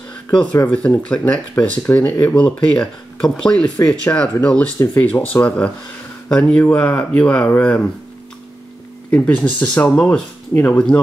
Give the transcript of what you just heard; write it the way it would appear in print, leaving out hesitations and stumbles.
Go through everything and click next basically, and it will appear completely free of charge with no listing fees whatsoever. And you are in business to sell mowers, you know, with no